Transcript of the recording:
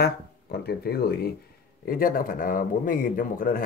Còn tiền phí gửi thì ít nhất là phải là 40.000 cho một cái đơn hàng.